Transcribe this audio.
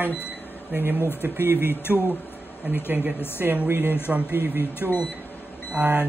Then you move to PV2 and you can get the same readings from PV2, and